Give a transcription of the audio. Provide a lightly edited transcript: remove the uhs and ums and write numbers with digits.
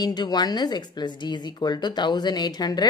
Into 1 is x plus d is equal to 1800.